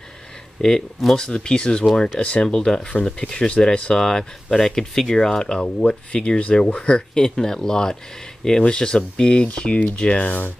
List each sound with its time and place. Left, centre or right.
0.6 s speech: centre
7.2 s speech: centre; by 10.3 s left